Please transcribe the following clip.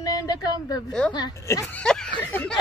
Nende kambeba.